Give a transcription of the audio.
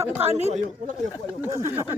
Akong kanin. Walang ayoko, ayoko.